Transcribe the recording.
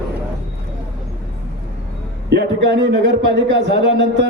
या ठिकाणी नगरपालिका झाल्यानंतर.